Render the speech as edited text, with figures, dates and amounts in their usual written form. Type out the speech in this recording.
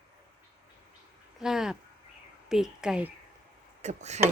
ลาบปีกไก่กับไข่